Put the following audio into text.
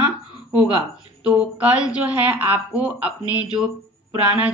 होगा। तो कल जो है आपको अपने जो पुराना।